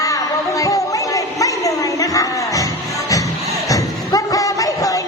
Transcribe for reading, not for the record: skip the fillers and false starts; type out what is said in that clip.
คุณครูไม่เหน็ดไม่เหนื่อยนะคะ คุณครูไม่เคย